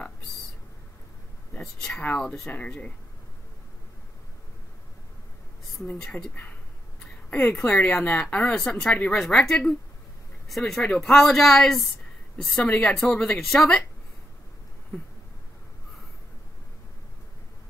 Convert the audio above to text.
Cups. That's childish energy. Something tried to... I get clarity on that. I don't know if something tried to be resurrected. Somebody tried to apologize. Somebody got told where they could shove it.